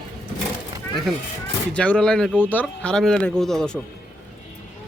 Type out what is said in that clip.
দেখেন কি জাউরা লাইনের কবুতর, হারামি লাইনের কবুতর দর্শক।